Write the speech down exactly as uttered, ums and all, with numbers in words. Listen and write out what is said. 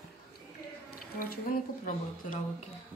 Коротше, ви не попробуєте равлики.